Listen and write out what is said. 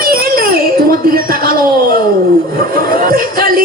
এলে? তোমার দিকে তাকালো। তাকালে।